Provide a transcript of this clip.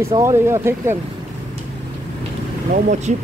It's already taken. No more cheap.